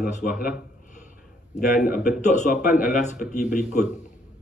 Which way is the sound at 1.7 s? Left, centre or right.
Left.